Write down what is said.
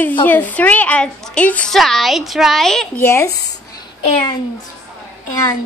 Okay. Three at each side, right? Yes. And.